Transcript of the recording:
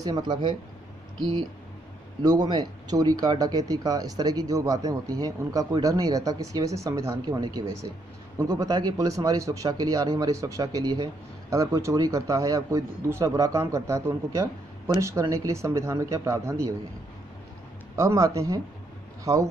से मतलब है कि लोगों में चोरी का, डकैती का, इस तरह की जो बातें होती हैं उनका कोई डर नहीं रहता। किसकी वजह से? संविधान के होने की वजह से। उनको पता है कि पुलिस हमारी सुरक्षा के लिए आ रही है, हमारी सुरक्षा के लिए है। अगर कोई चोरी करता है या कोई दूसरा बुरा काम करता है तो उनको क्या पनिश करने के लिए संविधान में क्या प्रावधान दिए हुए हैं। अब हम आते हैं हाउ।